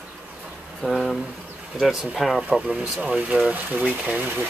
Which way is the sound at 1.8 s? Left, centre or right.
Centre.